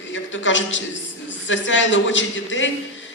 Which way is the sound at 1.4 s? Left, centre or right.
Left.